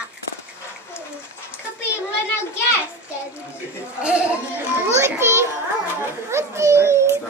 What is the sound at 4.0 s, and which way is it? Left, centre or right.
Speech, centre.